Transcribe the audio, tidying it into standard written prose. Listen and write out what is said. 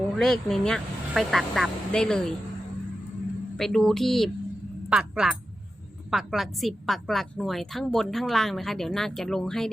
เลขในเนี้ยไปตัดดับได้เลย ไปดูที่ ปักหลัก ปักหลัก10ปักหลักหน่วยทั้งบนทั้งล่างนะคะ เดี๋ยวนาคจะลงให้